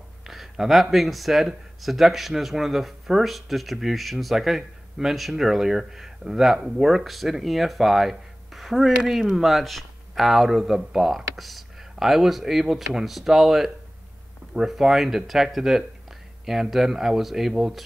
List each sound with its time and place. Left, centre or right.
0.2 s speech: centre